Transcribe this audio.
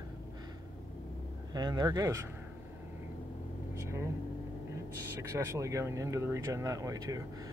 And there it goes. So it's successfully going into the regen that way too.